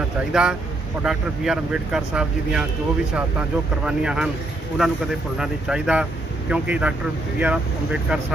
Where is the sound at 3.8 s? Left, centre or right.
Centre.